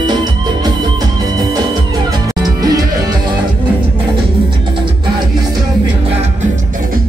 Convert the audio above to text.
E eu moro num país tropical.